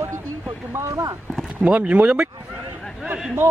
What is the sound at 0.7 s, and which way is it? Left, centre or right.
Speech, right.